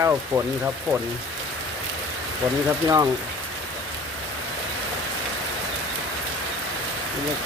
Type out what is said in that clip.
วฝนครับฝน ฝนครับพี่น้อง บรรยา